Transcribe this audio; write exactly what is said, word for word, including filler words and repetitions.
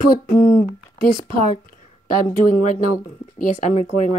put this part that I'm doing right now. Yes, I'm recording right.